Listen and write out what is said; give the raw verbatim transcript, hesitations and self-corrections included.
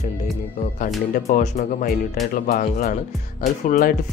ഇനിയിപ്പോൾ കണ്ണിന്റെ പോർഷനൊക്കെ മൈന്യൂട്ടായിട്ടുള്ള ഭാഗങ്ങളാണ്, അത് ഫുള്ളായിട്ട്.